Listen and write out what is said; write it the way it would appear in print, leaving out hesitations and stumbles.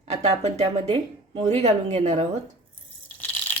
आता आपण त्यामध्ये मोहरी घालून घेणार आहोत.